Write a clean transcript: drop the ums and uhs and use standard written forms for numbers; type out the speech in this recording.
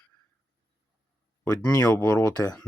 Одні обороти.